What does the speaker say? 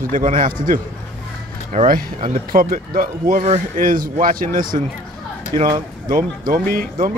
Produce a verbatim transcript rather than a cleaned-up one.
What they're gonna have to do. All right, and the public, the, whoever is watching this, and you know, don't, don't be, don't be.